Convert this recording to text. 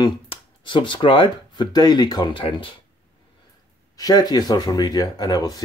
Subscribe for daily content. Share to your social media, and I will see